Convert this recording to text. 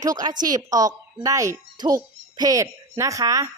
ทุกอาชีพออกได้ทุกเพศนะคะ